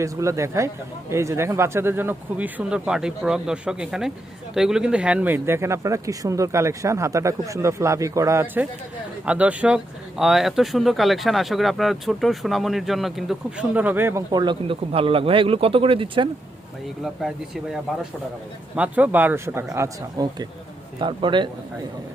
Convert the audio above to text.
ড্রেসগুলো দেখাই। এই যে দেখেন, বাচ্চাদের জন্য খুবই সুন্দর পার্টি ফ্রক দর্শক এখানে। তো এগুলো কিন্তু হ্যান্ডমেড। দেখেন আপনারা কি সুন্দর কালেকশন, হাতাটা খুব সুন্দর ফ্লাফি করা আছে। আর দর্শক, এত সুন্দর কালেকশন, আশা করি আপনারা ছোট সোনামণির জন্য কিন্তু খুব সুন্দর হবে এবং পরলেও কিন্তু খুব ভালো লাগবে। ভাই, এগুলো কত করে দিচ্ছেন? ভাই, এগুলো প্রায় দিচ্ছি ভাইয়া 1200 টাকা ভাই। মাত্র 1200 টাকা। আচ্ছা, ওকে। তারপরে?